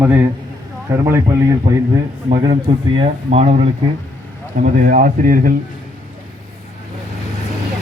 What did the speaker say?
நமது கருமலை பள்ளியில் பயின்று மகுடம் சூட்டிய மாணவர்களுக்கு நமது ஆசிரியர்கள்.